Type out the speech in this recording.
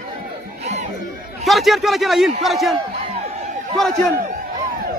Cuɔr ciën, cuɔr ciën ayin, cuɔr ciën. Cuɔr ciën.